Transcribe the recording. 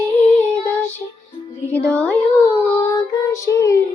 গাছে হৃদয় আকাশে।